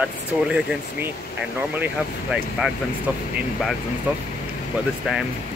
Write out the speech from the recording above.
That's totally against me. I normally have like bags and stuff in bags and stuff, but this time